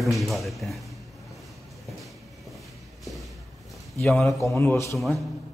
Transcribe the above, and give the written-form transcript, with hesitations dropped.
दिखा देते हैं। ये हमारा कॉमन वॉशरूम है।